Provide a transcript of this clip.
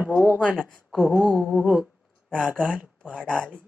మోహన కుహూ రాగాలు పాడాలి.